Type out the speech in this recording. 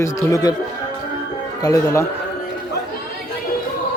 ধুলুকের Kalitala.